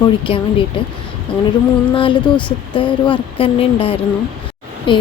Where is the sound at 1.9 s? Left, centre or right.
Centre.